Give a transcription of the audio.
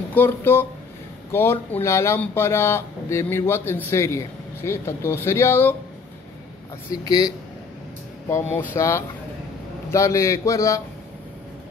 Corto con una lámpara de 1000 watts en serie, ¿sí? Está todo seriado, así que vamos a darle cuerda.